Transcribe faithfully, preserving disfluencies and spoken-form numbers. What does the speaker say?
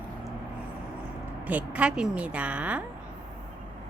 백합입니다.